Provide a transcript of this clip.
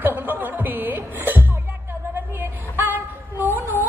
เกิดมาเหมือนผี ขออยากเกิดมาเป็นผีอ่ะหนู